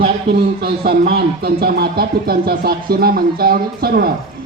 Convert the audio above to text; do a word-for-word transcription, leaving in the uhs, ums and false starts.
विद्यार्थिनींचा सन्मान त्यांच्या माता पित्यांच्या साक्षीनं मंचावरील सर्व.